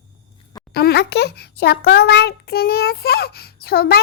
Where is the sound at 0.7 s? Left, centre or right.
Left.